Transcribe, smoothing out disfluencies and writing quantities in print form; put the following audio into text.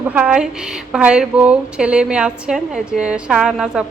ভাই, ভাইয়ের বউ, ছেলে মেয়ে আছেন। এই যে শাহনাজ।